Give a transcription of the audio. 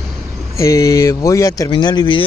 Voy a terminar el video.